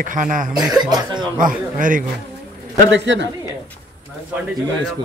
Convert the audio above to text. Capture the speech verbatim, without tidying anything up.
खाना हमें खिलाते, वाह, very good. Sir देखिए ना।